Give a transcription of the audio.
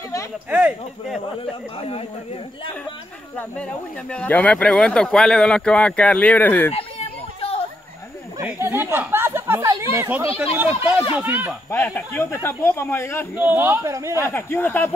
La mera uña me agarró. Yo me pregunto cuáles son los que van a quedar libres. Nosotros tenemos espacio, Simba. Vaya, hasta aquí donde está vos vamos a llegar. No, pero mira, hasta aquí donde está vos.